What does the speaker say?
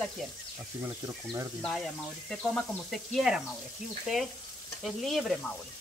La quiere. Así me la quiero comer, digo. Vaya, Mauri, usted coma como usted quiera, Mauri. Aquí usted es libre, Mauri.